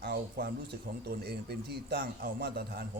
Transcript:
เอาความรู้สึกของตนเองเป็นที่ตั้งเอามาตรฐานของ